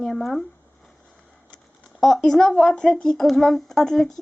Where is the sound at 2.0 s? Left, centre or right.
Centre.